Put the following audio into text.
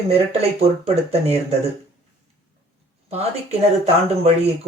மிரட்டலை பொருட்படுத்த நேர்ந்தது. பாதிக்கிணறு தாண்டும் வழியை.